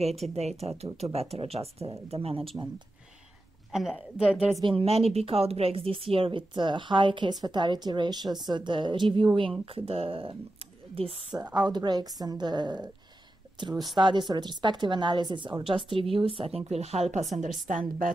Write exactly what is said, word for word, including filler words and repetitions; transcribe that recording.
Data to, to better adjust the, the management. And the, there's been many big outbreaks this year with uh, high case fatality ratios. So the reviewing the these outbreaks and the, through studies or retrospective analysis or just reviews, I think will help us understand better.